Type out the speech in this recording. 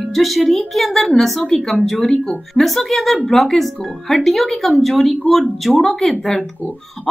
जो शरीर के अंदर नसों की कमजोरी को, नसों के अंदर ब्लॉकेज को, हड्डियों की कमजोरी को, जोड़ों के दर्द को।